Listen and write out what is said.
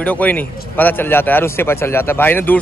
Video कोई नहीं पता चल जाता है यार, उससे पता चल जाता है। भाई ने दूर।